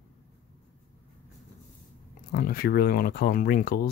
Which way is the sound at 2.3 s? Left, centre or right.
Left.